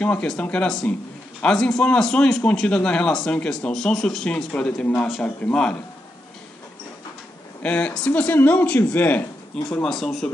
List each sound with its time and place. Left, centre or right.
0.0 s a man's voice: centre
7.6 s speech: centre
9.7 s a man's voice: centre